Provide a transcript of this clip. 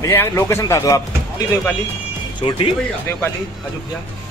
भैया यहाँ लोकेशन बता दो आप। देवकाली। छोटी देवकाली अयोध्या।